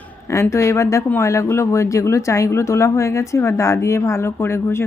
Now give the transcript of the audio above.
তো এবার দেখো ময়লাগুলো যেগুলো চাইগুলো তোলা হয়ে গেছে, এবার দা দিয়ে ভালো করে ঘষে।